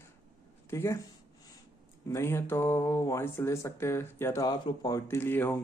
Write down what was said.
ठीक है। नहीं है तो वहीं से ले सकते हैं, या तो आप लोग पावती लिए होंगे।